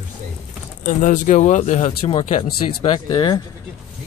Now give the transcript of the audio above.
And those go up. They have two more captain seats back there.